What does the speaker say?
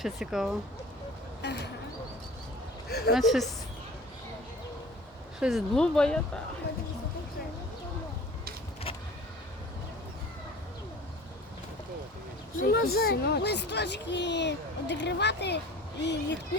Що цікаво. А щось длубає. Та. Може листочки одривати і.